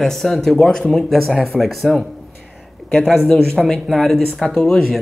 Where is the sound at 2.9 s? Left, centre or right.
Centre.